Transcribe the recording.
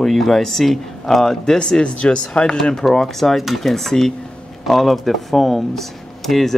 You guys see, this is just hydrogen peroxide. You can see all of the foams. Here's